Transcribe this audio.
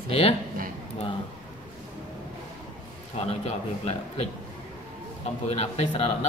នេះបាទឆនឹងចុះពីផ្លេចអំពើណាភ្លេចសារៈ។